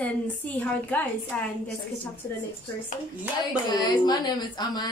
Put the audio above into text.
And see how it goes, and let's catch up to the next person. Hi guys, my name is Ama.